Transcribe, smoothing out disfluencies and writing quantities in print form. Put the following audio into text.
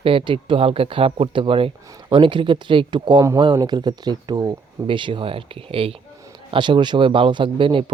পেট একটু হালকা খারাপ করতে পারে। অনেকের ক্ষেত্রে একটু কম হয়, অনেকের ক্ষেত্রে একটু বেশি হয় আর কি। এই আশা করি সবাই ভালো থাকবেন। এই।